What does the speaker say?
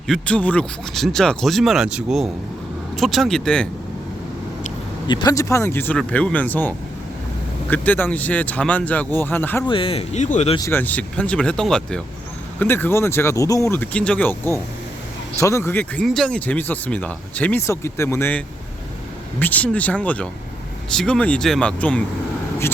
유튜브를 진짜 거짓말 안 치고 초창기 때 이 편집하는 기술을 배우면서 그때 당시에 잠 안 자고 한 하루에 7, 8시간씩 편집을 했던 것 같아요. 근데 그거는 제가 노동으로 느낀 적이 없고 저는 그게 굉장히 재밌었습니다. 재밌었기 때문에 미친 듯이 한 거죠. 지금은 이제 막 좀